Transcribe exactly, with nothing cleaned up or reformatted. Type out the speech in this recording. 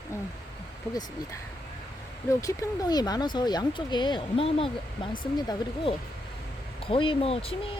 어, 보겠습니다. 그리고 키평동이 많아서 양쪽에 어마어마하게 많습니다. 그리고 거의 뭐 취미.